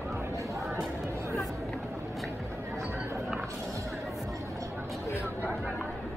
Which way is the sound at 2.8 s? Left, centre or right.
Right.